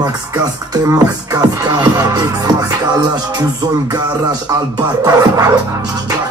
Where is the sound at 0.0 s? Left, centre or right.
Centre.